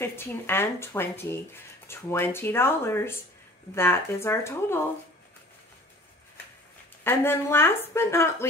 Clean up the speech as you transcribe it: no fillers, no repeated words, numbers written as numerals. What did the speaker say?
15 and 20, $20. That is our total. And then last but not